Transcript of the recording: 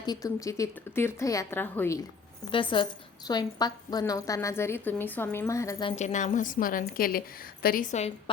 ती तुमची तीर्थयात्रा होईल. तसंच स्वयंपाक बनवताना जरी तुम्ही स्वामी महाराजांचे नामस्मरण केले तरी स्वयंपाक.